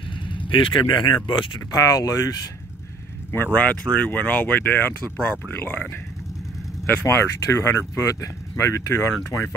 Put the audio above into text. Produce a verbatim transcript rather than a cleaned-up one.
He just came down here and busted the pile loose, went right through, went all the way down to the property line. That's why there's two hundred foot, maybe two hundred twenty-five.